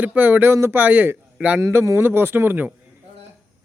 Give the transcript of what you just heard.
ഇപ്പൊ എവിടെ ഒന്ന് പായേ 2-3 പോസ്റ്റ് മുറിഞ്ഞു.